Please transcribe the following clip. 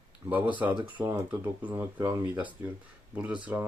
Baba Sadık, son olarak da 9 numaralı Kral Midas diyorum. Burada sıralama.